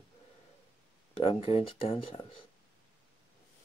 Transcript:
But I'm going to Dan's house.